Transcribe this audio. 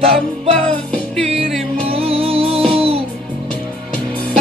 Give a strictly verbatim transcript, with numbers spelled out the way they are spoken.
Tanpa dirimu.